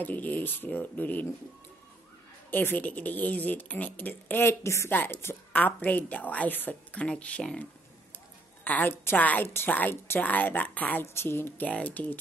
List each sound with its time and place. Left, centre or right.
0.0 s a woman's voice: left
2.5 s a woman's voice: left
4.6 s a woman's voice: left
4.9 s a woman's voice: left
5.5 s a woman's voice: left
8.7 s a woman's voice: left
9.4 s a woman's voice: left
11.1 s a woman's voice: left
11.6 s a woman's voice: left